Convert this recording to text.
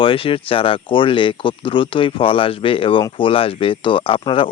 বয়সের চারা করলে খুব দ্রুতই ফল আসবে এবং ফুল আসবে। তো আপনারা